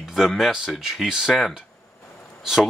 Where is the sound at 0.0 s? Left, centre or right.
Centre.